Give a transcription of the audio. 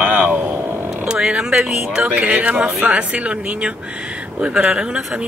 O eran bebitos, que era más fácil los niños. Uy, pero ahora es una familia.